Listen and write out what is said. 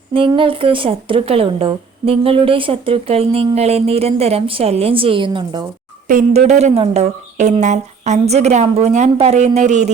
നിങ്ങൾക്ക് ശത്രുക്കളുണ്ടോ? നിങ്ങളുടെ ശത്രുക്കൾ നിങ്ങളെ നിരന്തരം ശല്യം ചെയ്യുന്നുണ്ടോ? പിന്തുടരുന്നുണ്ടോ? എന്നാൽ 5 ഗ്രാമ്പു ഞാൻ പറയുന്ന രീതി.